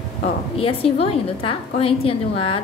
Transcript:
Ó, e assim vou indo, tá? Correntinha de um lado.